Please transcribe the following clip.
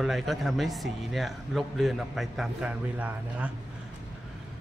อะไรก็ทำให้สีเนี่ยลบเลือนออกไปตามกาลเวลานะ